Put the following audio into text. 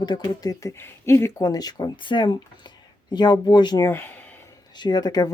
Буде крутити. І віконечко. Це я обожнюю, що я таке.